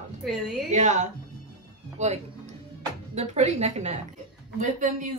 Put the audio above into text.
Really? Yeah. Like, they're pretty neck and neck. Within these.